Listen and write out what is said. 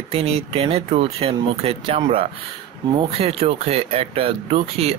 তিনি টেনে তুলছেন মুখের চামড়া। মুখে চোখে একটা দুঃখী।